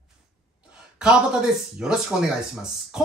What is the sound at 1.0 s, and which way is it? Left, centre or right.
Speech, centre.